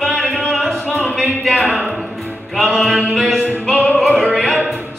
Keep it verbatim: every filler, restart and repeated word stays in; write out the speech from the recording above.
Nobody gonna slow me down. Come on and listen, boy, hurry up.